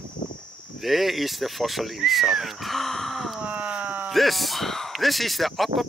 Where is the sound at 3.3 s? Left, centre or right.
Right.